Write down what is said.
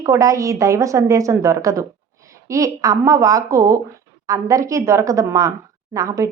కూడా ఈ దైవ సందేశం దొరకదు. ఈ అమ్మ వాక్కు అందరికీ దొరకదమ్మా నా బిడ్డ.